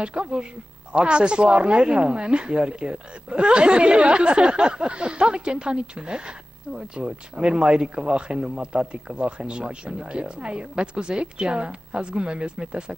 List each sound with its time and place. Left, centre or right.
0.0 s speech: right